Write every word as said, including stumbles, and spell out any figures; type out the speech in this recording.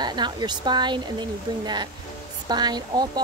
Flatten out your spine, and then you bring that spine up.